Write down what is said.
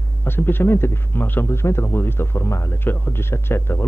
Ma semplicemente da un punto di vista formale, cioè oggi si accetta.